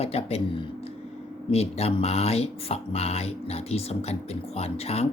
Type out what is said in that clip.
ก็จะเป็น มีดด้ามไม้ฝักไม้นะที่สำคัญเป็นควานช้าง